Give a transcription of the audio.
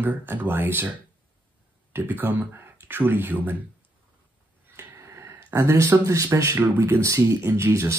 And wiser, to become truly human. And there is something special we can see in Jesus.